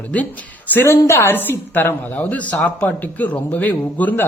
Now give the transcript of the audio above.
சிறந்த அரிசி தரம், அதாவது சாப்பாட்டுக்கு ரொம்பவே உகந்த.